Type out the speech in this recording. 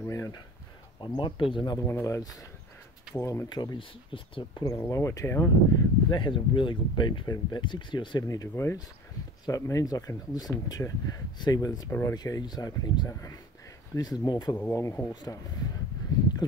Around. I might build another one of those 4-element jobbies just to put on a lower tower. That has a really good beam speed of about 60 or 70 degrees, so it means I can listen to see where the sporadic eaves openings are. But this is more for the long haul stuff, because